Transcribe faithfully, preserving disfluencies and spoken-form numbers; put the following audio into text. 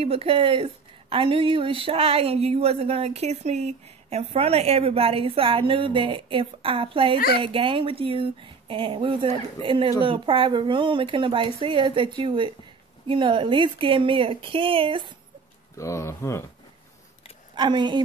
Because I knew you were shy and you wasn't gonna kiss me in front of everybody. So I knew that if I played that game with you and we was in, in the little private room and couldn't nobody see us, that you would, you know, at least give me a kiss. Uh-huh. I mean,